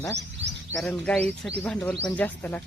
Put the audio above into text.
कारण गाईसाठी भांडवल पण जास्त लागतं.